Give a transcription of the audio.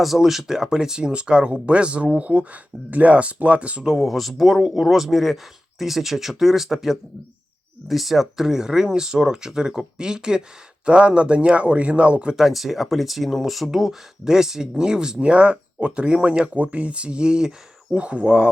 Залишити апеляційну скаргу без руху для сплати судового збору у розмірі 1453 гривні 44 копійки та надання оригіналу квитанції апеляційному суду 10 днів з дня отримання копії цієї ухвали.